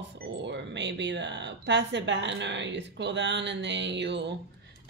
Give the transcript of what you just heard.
Or maybe the pass the banner, you scroll down and then you